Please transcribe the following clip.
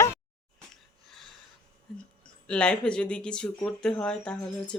লাইফে যদি কিছু করতে হয় তাহলে হচ্ছে।